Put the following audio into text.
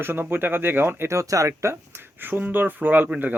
690 টাকা দিয়ে গাউন। এটা হচ্ছে আরেকটা সুন্দর ফ্লোরাল প্রিন্টের গাউন।